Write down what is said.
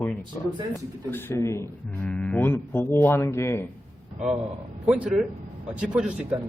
보이니까. 지금 센스 있기 때문에 확실히 보고 하는 게 포인트를 짚어줄 수 있다는.